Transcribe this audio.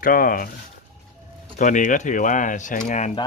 ก็ ตัวนี้ก็ถือว่าใช้งานได้